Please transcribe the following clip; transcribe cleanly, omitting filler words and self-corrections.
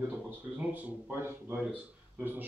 Где-то подскользнуться, упасть, удариться. То есть на